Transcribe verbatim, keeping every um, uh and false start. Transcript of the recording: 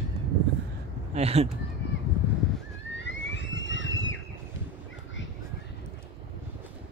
Ayan.